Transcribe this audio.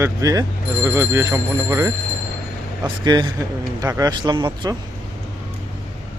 বিয়ে, রবিবার বিয়ে সম্পন্ন করে আজকে ঢাকায় আসলাম মাত্র।